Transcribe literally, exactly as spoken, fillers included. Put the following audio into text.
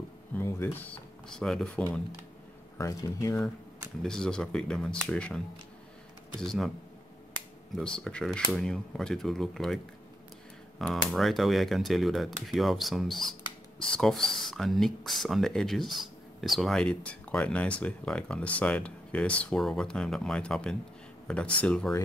Remove this, slide the phone right in here, and this is just a quick demonstration. This is not just actually showing you what it will look like. Um, right away I can tell you that if you have some scuffs and nicks on the edges, this will hide it quite nicely, like on the side of your S four over time that might happen, or that silver.